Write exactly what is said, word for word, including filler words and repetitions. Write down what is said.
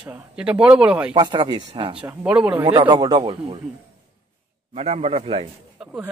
আচ্ছা, যেটা বড় বড় হয়। পাঁচ টাকা পিস। হ্যাঁ। আচ্ছা, বড় বড় হয়, মোটা, ডবল ডবল ফুল। Madam butterfly.